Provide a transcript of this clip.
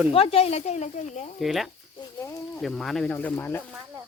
โอ้เจออีกแล้วเจออีกแล้วเจออีกแล้ว เจอแล้ว เจออีกแล้ว เริ่มมาแล้วพี่น้องเริ่มมาแล้ว เริ่มมาแล้ว